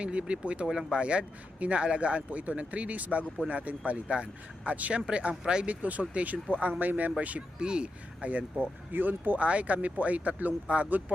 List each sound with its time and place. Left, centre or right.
0.0 s speech: right
5.6 s speech: right
7.6 s speech: centre
8.3 s speech: right
9.4 s speech: right